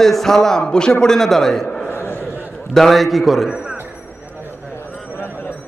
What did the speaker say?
সালাম বসে পড়ে না দাঁড়ায়? দাঁড়ায় কি করে?